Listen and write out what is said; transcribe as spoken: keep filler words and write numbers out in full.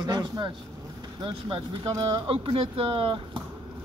Don't smash. Don't smash. We're gonna open it. Uh,